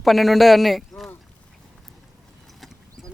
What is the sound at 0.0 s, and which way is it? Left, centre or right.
A man's voice, centre.